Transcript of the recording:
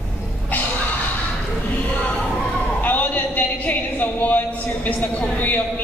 I want to dedicate this award to Mr. Kobri of